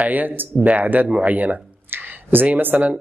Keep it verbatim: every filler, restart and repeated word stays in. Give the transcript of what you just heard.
آيات بأعداد معينة، زي مثلا.